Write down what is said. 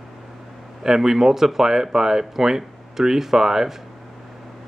And we multiply it by 0.35.